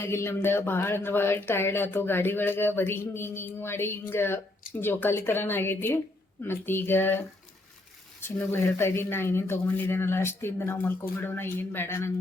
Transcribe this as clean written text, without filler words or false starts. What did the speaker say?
ಆಗಿಲ್ಲ ನಮ್ದು. ಭಾಳ ಅಂದ್ರೆ ಭಾಳ ಟಯರ್ಡ್ ಆತು. ಗಾಡಿ ಒಳಗೆ ಬರೀ ಹಿಂಗೆ ಹಿಂಗೆ ಹಿಂಗೆ ಮಾಡಿ ಹಿಂಗೆ ಜೋಕಾಲಿ ಥರನ ಆಗೈತಿ. ಮತ್ತು ಈಗ ಚಿನ್ನಗೂ ಹೇಳ್ತಾ ಇದ್ದೀನಿ, ನಾ ಏನೇನು ತೊಗೊಂಬಂದಿದ್ದೇನಲ್ಲ ಅಷ್ಟಿಂದ ನಾವು ಮಲ್ಕೊಂಬಿಡೋಣ, ಏನು ಬೇಡ ನಂಗೆ.